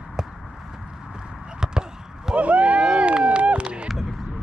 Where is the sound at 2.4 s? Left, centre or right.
Right.